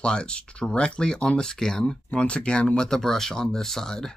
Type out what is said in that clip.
Apply it directly on the skin, once again with the brush on this side.